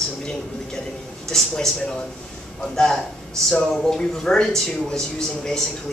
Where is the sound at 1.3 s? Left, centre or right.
Centre.